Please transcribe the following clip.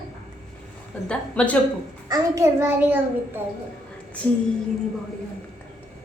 వద్దా? మరి చెప్పు. ఆమె బాడీ కనిపిస్తుంది. చీని బాడీ కనిపిస్తుంది.